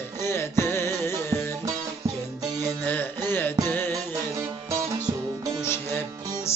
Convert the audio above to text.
Eder, kendine eder. Soğumuş hep.